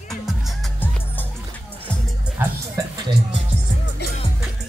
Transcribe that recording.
Asik deh.